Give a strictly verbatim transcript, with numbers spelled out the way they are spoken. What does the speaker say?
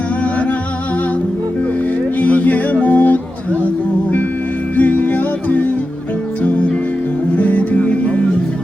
사랑 이해 못하고 흘려들었던 노래들이.